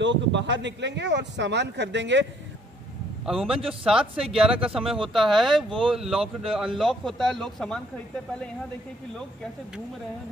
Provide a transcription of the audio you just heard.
लोग बाहर निकलेंगे और सामान खरीदेंगे। अमूमन जो 7 से 11 का समय होता है वो लॉक अनलॉक होता है, लोग सामान खरीदते हैं। पहले यहाँ देखिए कि लोग कैसे घूम रहे हैं।